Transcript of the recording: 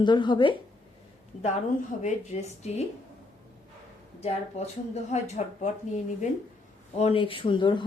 সুন্দর হবে, দারুণ হবে ড্রেসটি। যার পছন্দ হয় ঝটপট নিয়ে নেবেন, অনেক সুন্দর।